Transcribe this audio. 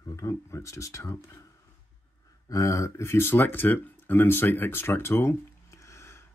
Hold on, let's just tap. If you select it and then say extract all,